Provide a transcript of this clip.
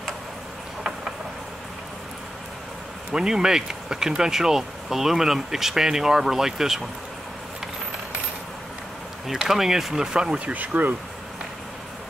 When you make a conventional aluminum expanding arbor like this one, and you're coming in from the front with your screw,